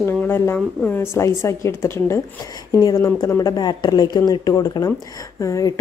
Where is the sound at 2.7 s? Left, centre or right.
Left.